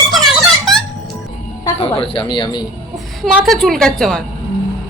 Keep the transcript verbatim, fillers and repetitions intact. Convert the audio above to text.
আমি করেছি, আমি আমি। উফ, মাথা চুলকাচ্ছে আমার।